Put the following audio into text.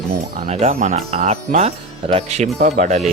అనగా మన ఆత్మ రక్షింపబడలేదు.